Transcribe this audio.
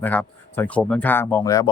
นะครับสันโคมด้านข้างมองแล้ว